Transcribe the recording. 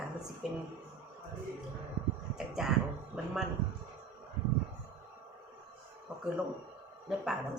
มันสิเป็น จางๆ มันๆ พอกลืนลงในปากแล้ว